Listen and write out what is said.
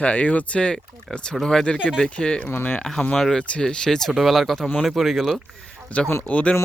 এই হচ্ছে ছোট ভাইদেরকে দেখে মানে আমার হচ্ছে সেই ছোটবেলার কথা মনে পড়ে গেল, যখন ওদের।